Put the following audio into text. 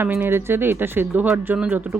আমি নেড়ে চেড়ে এটা সেদ্ধ হওয়ার জন্য যতটুকু